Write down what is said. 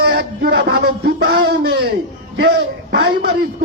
এক জোড়া ভালো জুতাও নেই, যে প্রাইমারি।